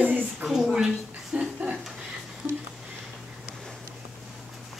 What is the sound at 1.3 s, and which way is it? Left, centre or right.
Speech, right.